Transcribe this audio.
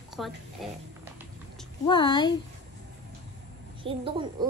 Cut it. Why? He don't.